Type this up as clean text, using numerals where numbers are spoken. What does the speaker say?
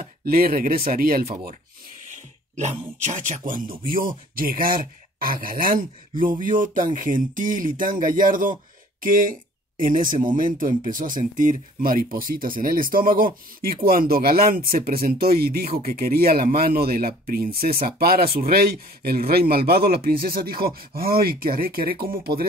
le regresaría el favor. La muchacha, cuando vio llegar a Galán, lo vio tan gentil y tan gallardo que en ese momento empezó a sentir maripositas en el estómago, y cuando Galán se presentó y dijo que quería la mano de la princesa para su rey, el rey malvado, la princesa dijo: ay, ¿qué haré? ¿Qué haré? ¿Cómo podré